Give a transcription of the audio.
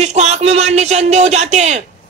इसको आंख में मारने से अंधे हो जाते हैं।